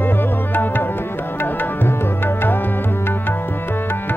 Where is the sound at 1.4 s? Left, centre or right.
Left.